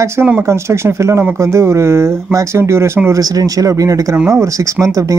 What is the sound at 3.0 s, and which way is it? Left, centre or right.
Speech, right.